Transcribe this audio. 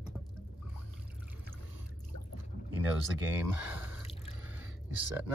He knows the game. He's setting